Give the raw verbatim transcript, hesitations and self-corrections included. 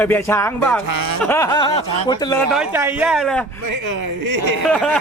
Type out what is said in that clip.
เบียร์ช้างบ้าง ช้าง กูเจริญน้อยใจแย่เลย ไม่เอ่ยพี่